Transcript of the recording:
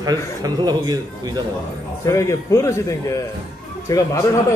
잘 나오게 보이잖아. 제가 이게 버릇이 된 게 제가 말을 하다.